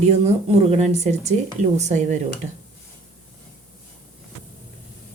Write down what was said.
ഒന്ന് മുറുകണനുസരിച്ച് ലൂസായി വരും കേട്ടോ.